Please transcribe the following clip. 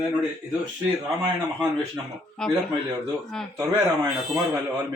ನೋಡಿ, ಇದು ಶ್ರೀ ರಾಮಾಯಣ ಮಹಾನ್ವೇಷಣಮ್, ವೀರಪ್ಪ ಮೊಯ್ಲಿ ಅವ್ರದ್ದು. ತೊರವೆ ರಾಮಾಯಣ, ಕುಮಾರ್ ವಾಲ್ಮೀಕಿ.